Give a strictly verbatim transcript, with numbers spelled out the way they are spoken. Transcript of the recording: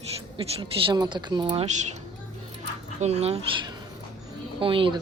Şu üçlü pijama takımı var. Bunlar on yedi.